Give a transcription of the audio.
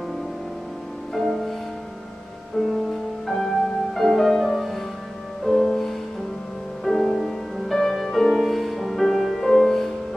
(no speech)